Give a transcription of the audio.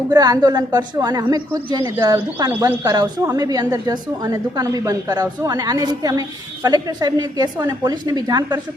ઉગ્ર આંદોલન કરશું અને અમે ખુદ જઈને દુકાનો બંધ કરાવશું. અમે બી અંદર જશું અને દુકાનો બી બંધ કરાવશું અને આને રીતે અમે કલેક્ટર સાહેબને કહેશું અને પોલીસને બી જાણ કરશું.